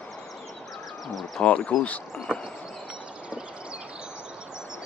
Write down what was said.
All the particles.